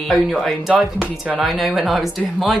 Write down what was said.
Own your own dive computer. And I know when I was doing my